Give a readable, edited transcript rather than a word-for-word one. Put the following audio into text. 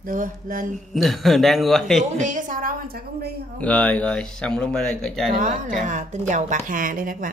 Đưa lên. Đang quay. Uống đi cái sao đâu anh sẽ uống đi. Rồi rồi, xong lúc ở đây cái chai này là tinh dầu bạc hà đây nè các bạn.